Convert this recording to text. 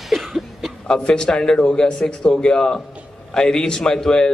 अब fifth standard हो गया, सिक्स्थ हो गया, I reach my 12th.